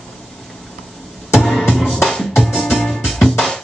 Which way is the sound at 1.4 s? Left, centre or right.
Centre.